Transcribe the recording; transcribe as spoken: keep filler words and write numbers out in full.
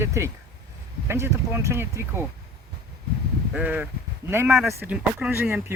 Trik. Będzie to połączenie triku yy, Neymara z takim okrążeniem piłki.